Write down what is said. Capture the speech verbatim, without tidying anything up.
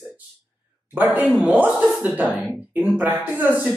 But in most of the time, in practical